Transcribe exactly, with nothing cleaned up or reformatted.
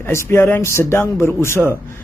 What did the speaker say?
S P R M sedang berusaha.